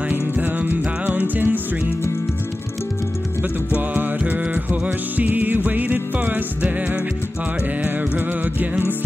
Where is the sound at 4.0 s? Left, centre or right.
Right.